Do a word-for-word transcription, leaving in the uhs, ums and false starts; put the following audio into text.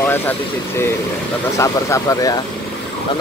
Pokoknya satu siji. Tetap sabar-sabar ya.